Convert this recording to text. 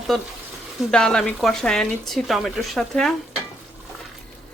তো ডাল আমি কষায় নিচ্ছি টমেটোর সাথে।